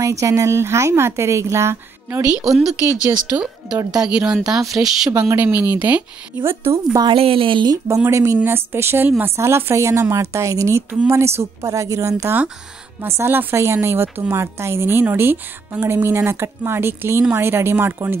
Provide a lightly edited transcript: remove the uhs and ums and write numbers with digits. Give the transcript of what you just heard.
My channel. Hi ಮಾತೆರೇಗ್ಲಾ. ನೋಡಿ, 1 kgಯಷ್ಟು ದೊಡ್ಡದಾಗಿರುವಂತಹ fresh ಬಂಗಡೆ ಮೀನಿದೆ. ಇವತ್ತು ಬಾಳೆ ಎಲೆಯಲ್ಲಿ ಬಂಗಡೆ ಮೀನಿನ ಸ್ಪೆಷಲ್ ಮಸಾಲ ಫ್ರೈಯನ್ನು ಮಾಡ್ತಾ ಇದ್ದೀನಿ. ತುಂಬಾ ಸೂಪರ್ ಆಗಿರುವಂತಹ ಮಸಾಲ ಫ್ರೈಯನ್ನು ಇವತ್ತು ಮಾಡ್ತಾ ಇದ್ದೀನಿ. ನೋಡಿ, ಬಂಗಡೆ ಮೀನನ್ನು ಕಟ್ ಮಾಡಿ ಕ್ಲೀನ್ ಮಾಡಿ ರೆಡಿ ಮಾಡ್ಕೊಂಡಿದ್ದೀನಿ.